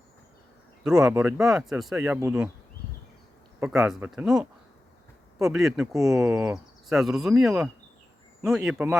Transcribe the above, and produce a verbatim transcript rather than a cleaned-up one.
Друга боротьба, це все я буду показувати. Ну, по облітнику все зрозуміло. Ну і по